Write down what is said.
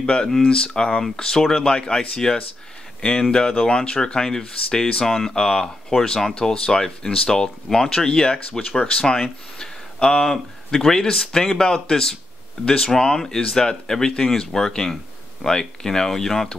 Buttons, sort of like ICS, and the launcher kind of stays on horizontal, so I've installed LauncherEX, which works fine. The greatest thing about this ROM is that everything is working. Like, you know, you don't have to